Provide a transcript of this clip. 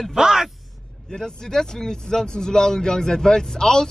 Was? Ja, dass ihr deswegen nicht zusammen zum Solarium gegangen seid, weil es aus.